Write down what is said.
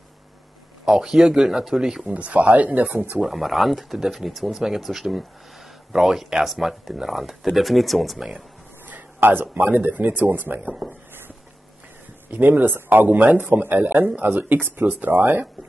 Auch hier gilt natürlich, um das Verhalten der Funktion am Rand der Definitionsmenge zu stimmen, brauche ich erstmal den Rand der Definitionsmenge. Also meine Definitionsmenge. Ich nehme das Argument vom ln, also x plus 3,